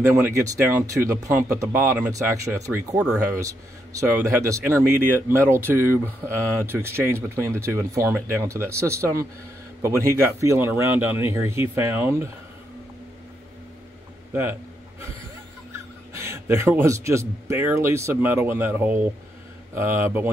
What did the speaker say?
And then when it gets down to the pump at the bottom, it's actually a 3/4 hose. So they had this intermediate metal tube to exchange between the two and form it down to that system. But when he got feeling around down in here, he found that there was just barely some metal in that hole. But when